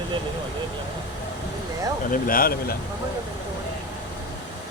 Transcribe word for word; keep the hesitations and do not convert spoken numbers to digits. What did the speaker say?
เล่นเลยนี่หว่าเล่นยัง เล่นแล้ว เล่นไปแล้วเล่นไปแล้ว มันเพิ่งจะเป็นโจร